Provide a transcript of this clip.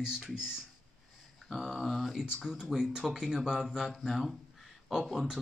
Ministries. It's good we're talking about that now. Up until